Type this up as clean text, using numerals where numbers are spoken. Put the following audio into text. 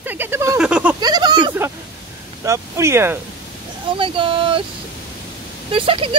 Get the ball! Get the ball! たっぷりやん。 Oh my gosh. They're sucking the